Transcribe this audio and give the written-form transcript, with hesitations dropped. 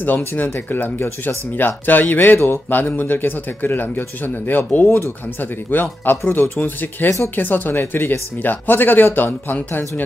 넘치는 댓글 남겨주셨습니다. 자, 이 외에도 많은 분들께서 댓글을 남겨주셨는데요. 모두 감사드리고요. 앞으로도 좋은 소식 계속해서 전해드리겠습니다. 화제가 되었던 방탄소년단.